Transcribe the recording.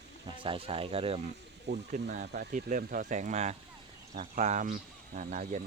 สายๆก็เริ่มอุ่นขึ้นมาพระอาทิตย์เริ่มทอแสงมา ความหนาวเย็น